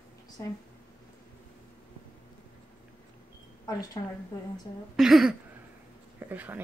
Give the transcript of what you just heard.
Same. I just turned that completely inside out. Very funny.